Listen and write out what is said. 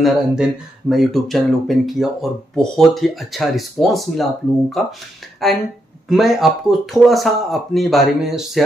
And then मैं YouTube channel open किया और बहुत ही अच्छा रिस्पॉन्स मिला आप लोगों का। एंड मैं आपको थोड़ा सा अपने बारे में शेयर।